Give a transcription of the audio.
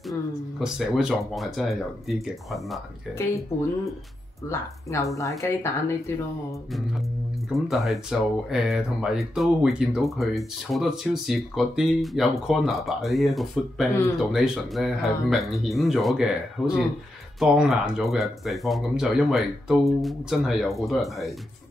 個社會狀況係真係有啲嘅困難嘅。基本辣牛奶雞蛋呢啲咯。嗯，咁但係就同埋亦都會見到佢好多超市嗰啲有個 corner 擺呢一個 food bank donation 咧，係明顯咗嘅，好似當眼咗嘅地方。咁就因為都真係有好多人係。